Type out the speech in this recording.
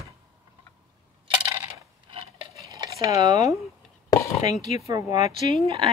So, thank you for watching.